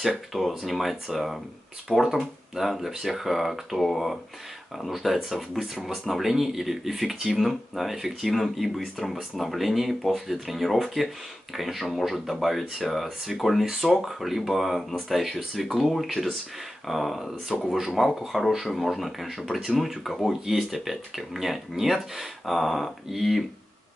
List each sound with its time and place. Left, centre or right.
0.3 s speech: centre